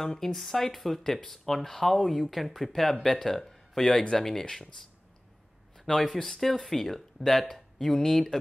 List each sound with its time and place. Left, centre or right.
0.0 s speech: centre
5.9 s speech: centre
8.0 s speech: centre